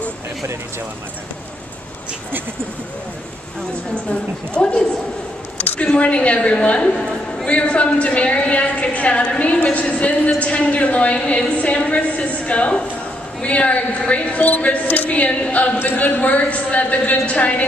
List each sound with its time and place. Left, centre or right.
3.9 s a woman's voice: left